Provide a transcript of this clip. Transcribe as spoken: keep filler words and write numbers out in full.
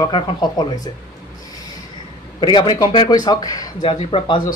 চৰকাৰখন সফল হৈছে। গতিকে আপুনি কম্পেয়াৰ কৰি চাওক যে আজিৰ পৰা পাঁচ।